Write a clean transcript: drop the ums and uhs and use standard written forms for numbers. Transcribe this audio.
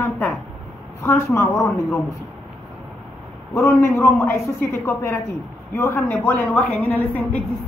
Franchement, waroon nañ romb fii, waroon nañ romb ay société coopérative yoo xam ne boo leen waxee ñu ne la seen existence.